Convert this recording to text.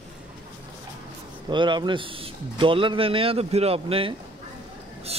तो अगर आपने डॉलर लेने हैं तो फिर आपने।